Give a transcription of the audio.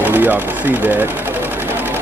Hopefully y'all can see that.